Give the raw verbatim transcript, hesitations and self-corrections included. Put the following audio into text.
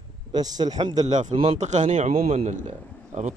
بس الحمد لله في المنطقة هني عموما.